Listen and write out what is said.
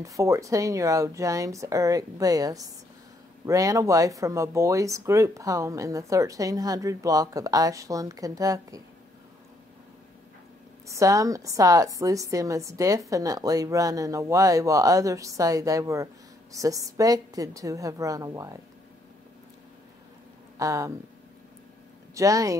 And 14-year-old James Eric Bess ran away from a boys' group home in the 1300 block of Ashland, Kentucky. Some sites list them as definitely running away, while others say they were suspected to have run away. James